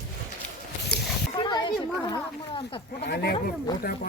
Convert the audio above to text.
ફોટા.